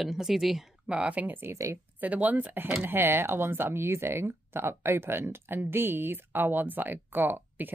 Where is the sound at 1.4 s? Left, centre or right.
Right.